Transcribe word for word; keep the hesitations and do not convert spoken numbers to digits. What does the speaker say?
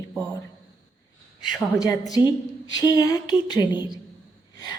পর। সহযাত্রী সেই একই ট্রেনের।